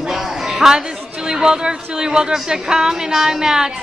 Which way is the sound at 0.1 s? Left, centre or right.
Centre.